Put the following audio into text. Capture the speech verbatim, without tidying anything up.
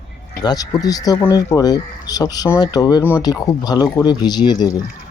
গাছ প্রতিস্থাপনের পরে সবসময় টবের মাটি খুব ভালো করে ভিজিয়ে দেবেন।